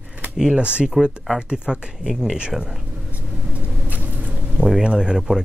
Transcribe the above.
Y la Secret Artifact Ignition. Muy bien, la dejaré por aquí.